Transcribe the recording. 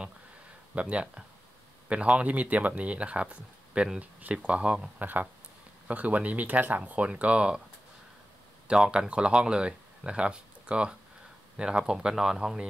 แบบเนี้ย เป็นห้องที่มีเตียงแบบนี้นะครับ เป็น10กว่าห้องนะครับ ก็คือวันนี้มีแค่3คนก็ จองกันคนละห้องเลยนะครับ ก็ เนี่ยนะครับผมก็นอนห้องนี้